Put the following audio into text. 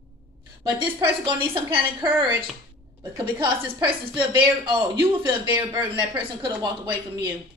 But this person gonna need some kind of courage because this person feel very, oh, you will feel very burdened. That person could have walked away from you.